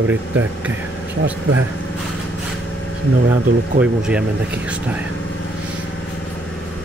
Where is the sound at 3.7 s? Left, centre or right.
Centre.